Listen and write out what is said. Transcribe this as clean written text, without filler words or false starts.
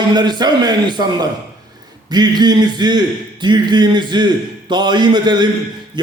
Hainleri sevmeyen insanlar. Birliğimizi, dirliğimizi daim edelim.